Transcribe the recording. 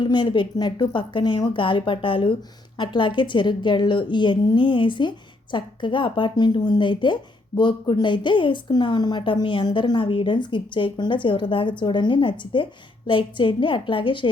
మీద పెట్టినట్టు పక్కనేమో గాలిపటాలు, అట్లాగే చెరుకుగడలు ఇవన్నీ వేసి చక్కగా అపార్ట్మెంట్ ముందైతే బోక్కుండ అయితే వేసుకున్నాం అనమాట. మీ అందరూ నా వీడియోని స్కిప్ చేయకుండా చివరిదాకా చూడండి. నచ్చితే లైక్ చేయండి, అట్లాగే షేర్.